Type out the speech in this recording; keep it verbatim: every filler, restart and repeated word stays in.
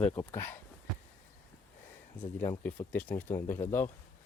Викопка. За ділянкою фактично ніхто не доглядав.